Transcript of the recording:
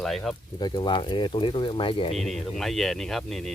ไหลครับ ที่เราจะวางตรงนี้ตรงนี้ไม้แหย่ นี่นี่ตรงไม้แย่นี่ครับนี่นี่